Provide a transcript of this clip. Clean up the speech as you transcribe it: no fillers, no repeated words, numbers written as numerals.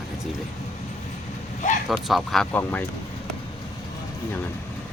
จีเลย ทดสอบขากล้องใหม่ อิหยังนั้น